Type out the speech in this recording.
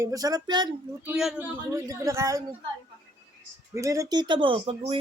Masarap yan. Luto yan. Hindi ko nakain eh. Bili ng tita mo. Pag uwi.